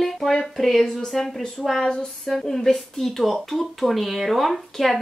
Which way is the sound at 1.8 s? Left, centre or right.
Centre.